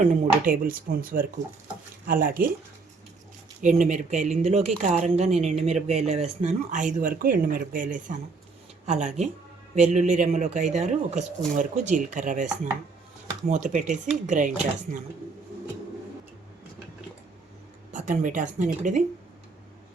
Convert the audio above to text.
2-3 table spoons వరకు. అలాగే ఎండుమిరపకాయలు, ఇందులోకి కారంగా నేను ఎండుమిరపకాయలు వేస్తున్నాను. 5 వరకు ఎండుమిరపకాయలు వేసాను. అలాగే వెల్లుల్లి రెమ్మలు ఒక 5-6, ఒక స్పూన్ వరకు జీలకర్ర వేస్తున్నాను. మూత పెట్టేసి గ్రైండ్ చేస్తున్నాను. పక్కన పెట్టేస్తున్నాను ఇప్పుడు ఇది.